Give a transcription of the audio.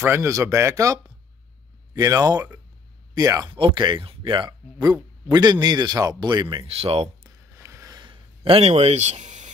Friend as a backup? You know? Yeah, okay, yeah. We didn't need his help, believe me. So, anyways.